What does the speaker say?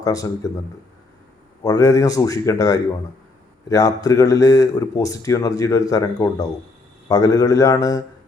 ശ്രമിക്കുന്നുണ്ട്. വളരെയധികം സൂക്ഷിക്കേണ്ട കാര്യമാണ്. രാത്രികളിൽ ഒരു പോസിറ്റീവ് എനർജിയുടെ ഒരു തരംഗം ഉണ്ടാവും. പകലുകളിലാണ്.